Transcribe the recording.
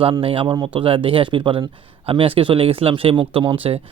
যান নাই, আমার মতো যায় দেখে আসতে পারেন। আমি আজকে চলে গেছিলাম সেই মুক্ত মঞ্চে।